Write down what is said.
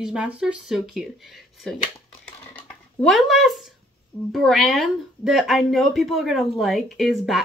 These masks are so cute. So yeah. One last brand that I know people are gonna like is